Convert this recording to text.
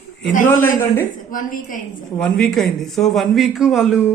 ఎన్ని రోజులు అయిందండి? 1 వీక్ అయింది sir. 1 week అయింది. సో 1 వీక్ వాళ్ళు.